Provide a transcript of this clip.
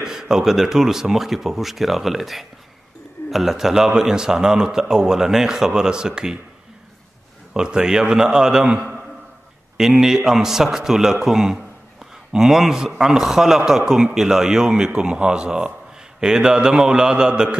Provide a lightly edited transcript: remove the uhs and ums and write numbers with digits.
او که د ټولو څخه مخکې په هوش کې راغلی دی. الله تعالی به انسانانو ته اولنۍ خبره څه کوي؟ ورته یبن آدم انی امسکت لکم منذ ان خلقکم الی یومکم هذا. ای د آدم اولاده، د.